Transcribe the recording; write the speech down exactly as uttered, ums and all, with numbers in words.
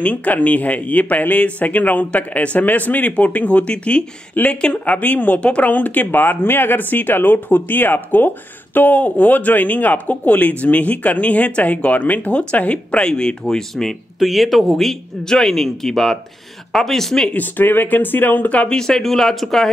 करनी है। ये पहले सेकंड राउंड तक S M S में रिपोर्टिंग होती थी, लेकिन अभी mop up round के बाद में अगर सीट अलॉट होती है आपको तो वो ज्वाइनिंग आपको कॉलेज में ही करनी है, चाहे गवर्नमेंट हो चाहे प्राइवेट हो इसमें। तो ये तो होगी ज्वाइनिंग की बात। अब इसमें stray vacancy round का भी शेड्यूल आ चुका है।